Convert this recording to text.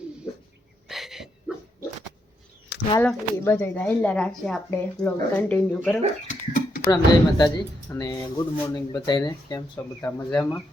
હાલો, એ બધો હાલ્યા રાખશે, આપણે બ્લોગ કન્ટિન્યુ કરો. રામ, જય માતાજી અને ગુડ મોર્નિંગ બધાને. કેમ છો બધા, મજામાં?